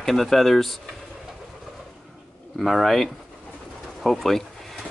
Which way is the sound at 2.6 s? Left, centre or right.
Centre.